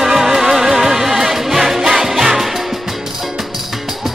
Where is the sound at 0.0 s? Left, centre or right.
Centre.